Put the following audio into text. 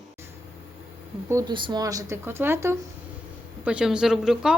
Буду смажити котлету, потім зроблю каву.